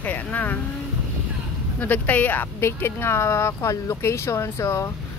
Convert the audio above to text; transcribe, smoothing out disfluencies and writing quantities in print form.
Kaya na. No dagitay updated nga location, so.